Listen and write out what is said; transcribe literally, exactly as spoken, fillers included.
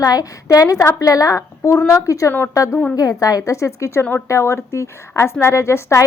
आहे, त्यानेच आपल्याला पूर्ण किचन ओटा धुवून घ्यायचा आहे. तसेच किचन ओट्यावरती असणाऱ्या ज्या स्टाईल.